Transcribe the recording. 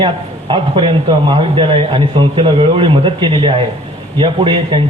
आजपर्यंत महाविद्यालय आणि संस्थेला वेळोवेळी मदत केलेली आहे. यापुढे त्यांच्या.